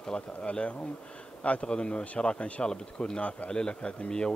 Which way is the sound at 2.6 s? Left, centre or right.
Centre.